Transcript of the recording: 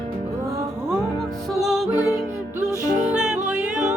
Благослови, душе моя.